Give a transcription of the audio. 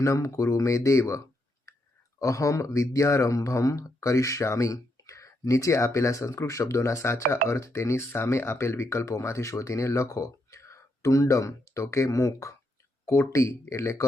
કુરુ મે દેવ. અહમ વિદ્યારંભમ કરિષ્યામિ. નીચે આપેલા સંસ્કૃત શબ્દોના સાચા અર્થ તેની સામે આપેલ વિકલ્પોમાંથી શોધીને લખો. તુંડમ તો કે મુખ, કોટી એટલે.